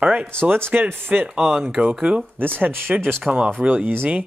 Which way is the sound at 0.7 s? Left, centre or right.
Right.